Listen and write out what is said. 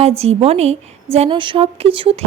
জীবনে যেন সব কিছু।